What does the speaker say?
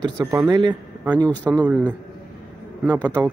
Панели, они установлены на потолке.